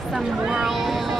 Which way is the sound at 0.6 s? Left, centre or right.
Centre.